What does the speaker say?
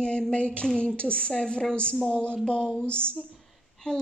And making into several smaller balls.